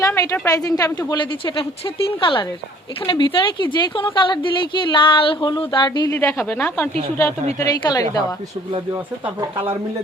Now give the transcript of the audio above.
এটার প্রাইজিংটা আমি একটু বলে দিচ্ছি। এটা হচ্ছে তিন কালারের। এখানে ভিতরে কি যে কোনো কালার দিলেই কি লাল, হলুদ আর নীলই দেখাবে না? কারণ টিস্যুটা তো ভিতরে এই কালারই দেওয়া। টিস্যুগুলো দেওয়া আছে, তারপর কালার মিলে।